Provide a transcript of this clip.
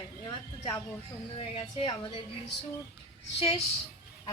এবার তো যাবো, সন্ধ্যে হয়ে গেছে, আমাদের রিল শ্যুট শেষ।